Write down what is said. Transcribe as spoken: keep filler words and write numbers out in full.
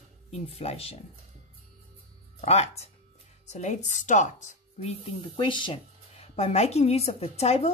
Inflation. Right, so let's start reading the question. By making use of the table.